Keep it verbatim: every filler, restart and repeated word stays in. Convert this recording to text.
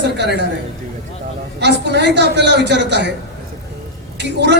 सरकार येणार आहे. आज पुन्हा एकदा आपल्याला विचारत आहे की उरण.